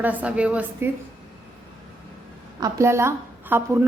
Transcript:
थोडासा व्यवस्थित आपल्याला हा पूर्ण.